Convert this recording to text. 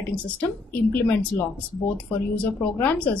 System implements locks both for user programs as